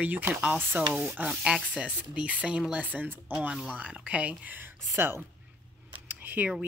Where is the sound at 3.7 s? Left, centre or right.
Right.